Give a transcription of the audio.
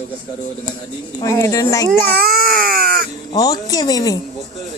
Oh, you don't like that? Okay, baby.